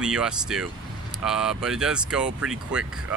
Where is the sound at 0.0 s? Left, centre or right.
Centre.